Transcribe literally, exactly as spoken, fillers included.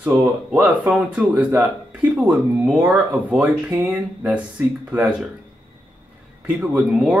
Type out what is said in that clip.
So what I found too is that people would more avoid pain than seek pleasure. People would more